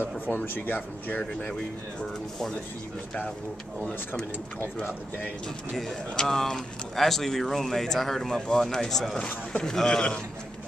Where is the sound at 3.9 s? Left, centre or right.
Left.